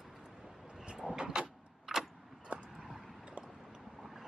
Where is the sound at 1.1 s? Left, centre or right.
Right.